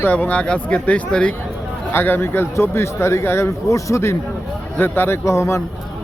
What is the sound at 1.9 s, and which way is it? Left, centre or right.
Speech, left.